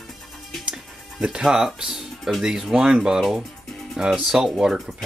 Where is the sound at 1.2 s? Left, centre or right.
Centre.